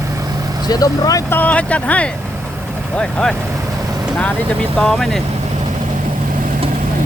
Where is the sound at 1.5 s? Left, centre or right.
Left.